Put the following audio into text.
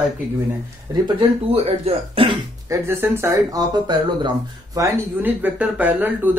के given है। Represent two adjacent side of a parallelogram, find unit vector parallel to